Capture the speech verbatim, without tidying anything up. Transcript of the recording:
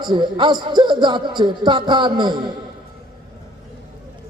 আসছে যাচ্ছে, টাকা নেই।